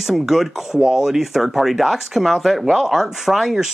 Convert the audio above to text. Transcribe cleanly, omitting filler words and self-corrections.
Some good quality third-party docks come out that, well, aren't frying your